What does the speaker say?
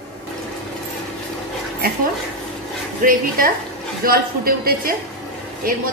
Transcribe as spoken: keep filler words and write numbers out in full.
এখন গ্রেভিটা জল ফুটে উঠেছে, এর মধ্যে।